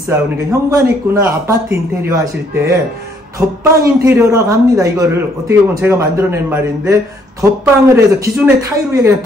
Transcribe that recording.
그러니까 현관 입구나 아파트 인테리어 하실 때 덧방 인테리어라고 합니다. 이거를 어떻게 보면 제가 만들어낸 말인데, 덧방을 해서 기존의 타일 위에 그냥